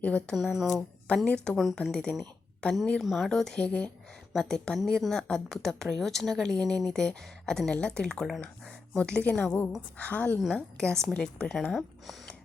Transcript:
ಇವತ್ತು ನಾನು ಪನ್ನೀರ್ ತೊಗೊಂಡು ಬಂದಿದ್ದೀನಿ. ಪನ್ನೀರ್ ಮಾಡೋದು ಹೇಗೆ ಮತ್ತು ಪನ್ನೀರ್ನ ಅದ್ಭುತ ಪ್ರಯೋಜನಗಳು ಏನೇನಿದೆ ಅದನ್ನೆಲ್ಲ ತಿಳ್ಕೊಳ್ಳೋಣ. ಮೊದಲಿಗೆ ನಾವು ಹಾಲನ್ನ ಗ್ಯಾಸ್ ಮೇಲೆ ಇಟ್ಬಿಡೋಣ.